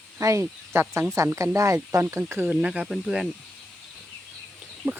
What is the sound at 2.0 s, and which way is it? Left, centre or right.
Speech, right.